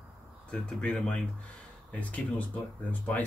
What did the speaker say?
to bear in mind is keeping those biceps.